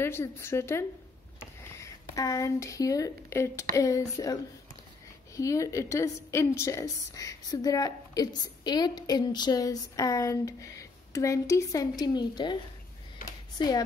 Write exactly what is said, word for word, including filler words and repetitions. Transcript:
It's written, and here it is um, here it is inches. So there are it's eight inches and twenty centimeter. So yeah.